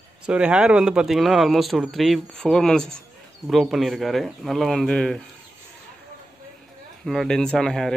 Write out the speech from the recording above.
So ஒரு hair வந்து பார்த்திங்கன்னா ஆல்மோஸ்ட் ஒரு 3-4 மந்த்ஸ் க்ரோ பண்ணியிருக்காரு. நல்லா வந்து நல்லா டென்ஸான ஹேரு.